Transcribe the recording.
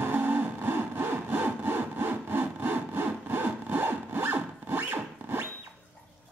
(no speech)